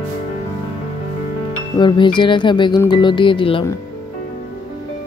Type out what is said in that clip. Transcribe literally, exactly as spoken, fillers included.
এবার ভেজে রাখা বেগুনগুলো দিয়ে দিলাম।